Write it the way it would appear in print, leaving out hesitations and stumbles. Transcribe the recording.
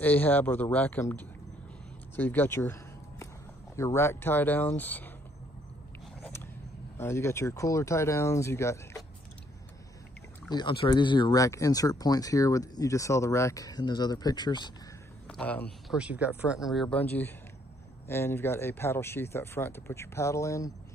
Ahab or the Rackum. So you've got your rack tie downs. You got your cooler tie downs. You got, I'm sorry, these are your rack insert points here. With you just saw the rack in those other pictures. Of course, you've got front and rear bungee, and you've got a paddle sheath up front to put your paddle in.